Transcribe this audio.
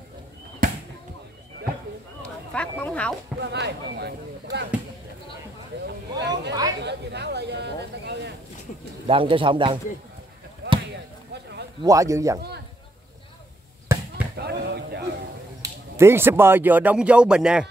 Phát bóng hỏng. Đăng cho xong đăng. Quá dữ dằn. Tiếng Super vừa đóng dấu bình an.